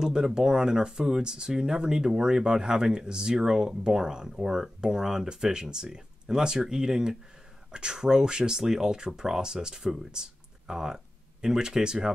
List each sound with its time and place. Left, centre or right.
0.0 s speech: centre